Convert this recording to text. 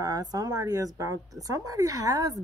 Somebody has